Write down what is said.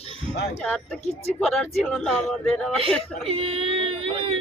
আর তো কিচ্ছু করার ছিল না আমাদের।